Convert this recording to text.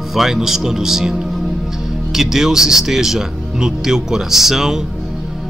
Vai nos conduzindo. Que Deus esteja no teu coração.